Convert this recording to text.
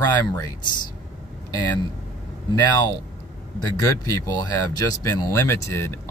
Crime rates. And now the good people have just been limited.